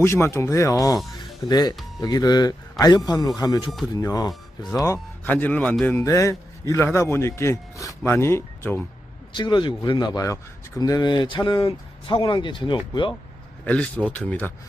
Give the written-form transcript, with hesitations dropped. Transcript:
50만 정도 해요. 근데 여기를 아연판으로 가면 좋거든요. 그래서 간지는 얼마 안 되는데 일을 하다 보니까 많이 좀 찌그러지고 그랬나 봐요. 지금 때문에 차는 사고 난 게 전혀 없고요. 앨리스 노트입니다.